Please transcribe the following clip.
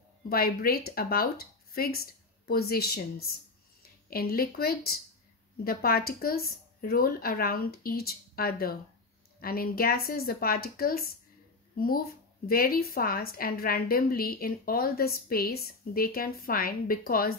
vibrate about fixed positions. In liquid, the particles roll around each other, and in gases, the particles move very fast and randomly in all the space they can find because